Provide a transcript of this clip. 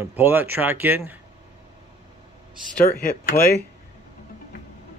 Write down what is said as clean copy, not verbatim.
Pull that track in, start, hit play.